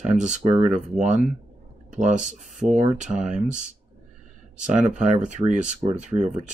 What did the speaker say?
times the square root of 1 plus 4 times sine of pi over 3 is square root of 3 over